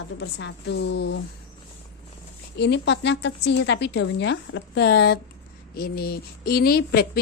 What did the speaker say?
Satu persatu. Ini potnya kecil tapi daunnya lebat. Ini black.